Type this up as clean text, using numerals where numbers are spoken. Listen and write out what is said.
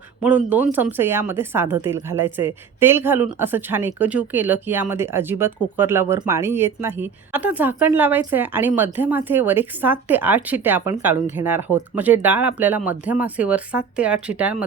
म्हणून 2 चमचे यामध्ये साधं तेल घालायचं आहे. तेल घालून असं छान एकजीव केलं की यामध्ये अजिबात कुकरला वर पाणी येत नाही. आता झाकण लावायचं आहे आणि मध्यम आचेवर एक 7 ते 8 शिट्या आपण काढून घेणार आहोत. म्हणजे डाळ आपल्याला मध्यम आचेवर 7 ते 8 शिट्यांमध्ये.